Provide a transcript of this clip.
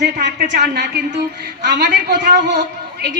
থাকতে চান না, কিন্তু আমাদের কোথাও হোক।